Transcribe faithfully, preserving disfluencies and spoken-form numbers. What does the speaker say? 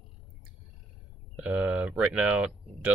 Uh, right now, it does.